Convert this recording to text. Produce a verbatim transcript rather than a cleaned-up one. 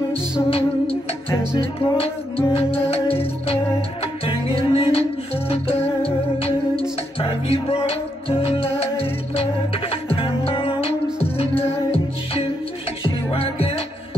Sun, has it brought my life back? Hanging in the balance, have you brought the light back? And how long's the night shift? Do I get?